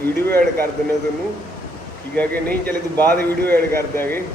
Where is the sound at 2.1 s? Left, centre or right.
Centre.